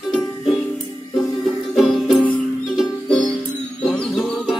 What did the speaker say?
বন্ধু।